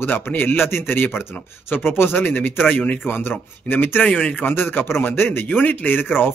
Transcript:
அப்படின்னு எல்லாத்தையும் தெரியப்படுத்தணும். ஸோ ப்ரொபோசல் இந்த மித்ரா யூனிட்க்கு வந்துடும். இந்த மித்ரா யூனிட்க்கு வந்ததுக்கு அப்புறம் வந்து இந்த யூனிட்ல இருக்கிற